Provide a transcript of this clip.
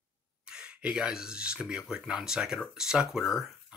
Hey guys, this is just going to be a quick non sequitur.